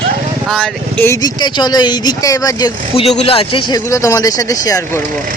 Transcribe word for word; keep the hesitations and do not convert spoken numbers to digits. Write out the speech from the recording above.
আর এই দিকটায় চলো, এই দিকটায় এবার যে পুজোগুলো আছে সেগুলো তোমাদের সাথে শেয়ার করব।